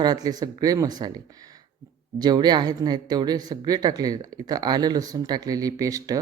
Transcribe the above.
घरातले सगळे मसाले जेवढे आहेत नाहीत तेवढे सगळे टाकलेले. इथं आलं लसूण टाकलेली पेस्ट.